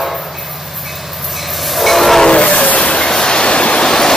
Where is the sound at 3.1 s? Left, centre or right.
Left.